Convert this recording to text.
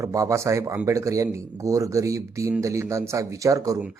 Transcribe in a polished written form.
बाबासाहेब आंबेडकर यांनी गोरगरीब, दीनदलितांचा विचार करून.